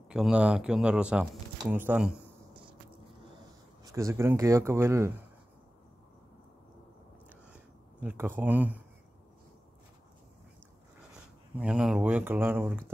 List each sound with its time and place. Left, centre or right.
0.1 s speech: centre
3.8 s speech: centre
7.5 s speech: centre
11.6 s speech: centre